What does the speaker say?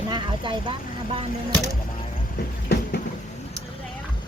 นะเอาใจบ้านหน้าบ้านด้วยนะลูก